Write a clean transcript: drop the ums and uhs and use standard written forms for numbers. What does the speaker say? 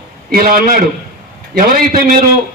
ఇలా అన్నాడు, ఎవరైతే మీరు